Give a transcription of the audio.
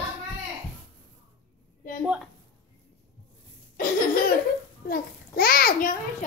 What? Look. Look.